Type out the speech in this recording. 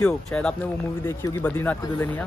शायद आपने वो मूवी देखी होगी बद्रीनाथ की दुल्हनिया।